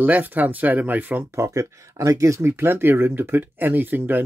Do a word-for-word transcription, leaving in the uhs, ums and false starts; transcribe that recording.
Left hand side of my front pocket, and it gives me plenty of room to put anything down.